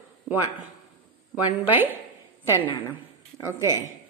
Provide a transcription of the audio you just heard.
1/10 ആണ്. ഓക്കെ.